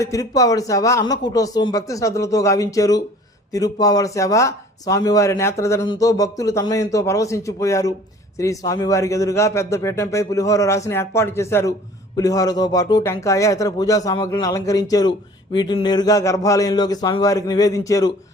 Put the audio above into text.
తిరుప్పావడ సేవ అన్నకూటోత్సవం భక్తి శ్రద్ధలతో గావించారు. తిరుప్పావడ సేవ స్వామివారి నేత్రదర్శనంతో భక్తులు తన్మయంతో పరవశించిపోయారు. శ్రీ స్వామివారికి ఎదురుగా పెద్ద పీఠంపై పులిహోర రాశిని ఏర్పాటు చేశారు. పులిహోరతో పాటు టెంకాయ, ఇతర పూజా సామగ్రులను అలంకరించారు. వీటిని నేరుగా గర్భాలయంలోకి స్వామివారికి నివేదించారు.